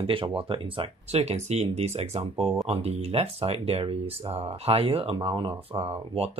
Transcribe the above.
Of water inside. So you can see in this example, on the left side, there is a higher amount of water.